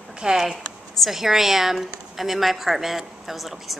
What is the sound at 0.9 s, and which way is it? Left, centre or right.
A woman's voice, centre.